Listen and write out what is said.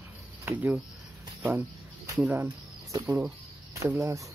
7, 8, 9, 10, 11.